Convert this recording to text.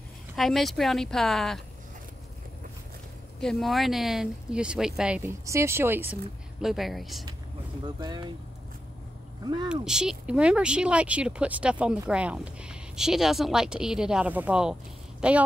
Hey, Miss Brownie Pie. Good morning, you sweet baby. See if she'll eat some blueberries. Want some blueberries? Come on. Remember, she likes you to put stuff on the ground. She doesn't like to eat it out of a bowl. They all.